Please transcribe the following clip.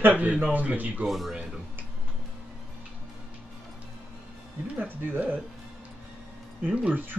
Have you known me? It's gonna keep going random. You didn't have to do that. Amber's